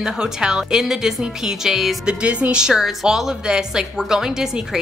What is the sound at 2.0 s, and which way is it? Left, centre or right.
Music, right.